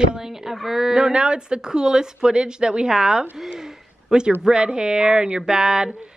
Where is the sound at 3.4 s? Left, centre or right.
Centre.